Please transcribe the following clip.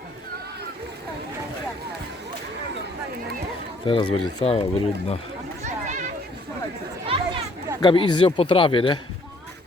Teraz będzie cała brudna. Gabi, idź z nią po trawie, nie?